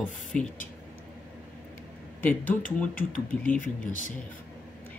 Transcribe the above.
Faith. They don't want you to believe in yourself.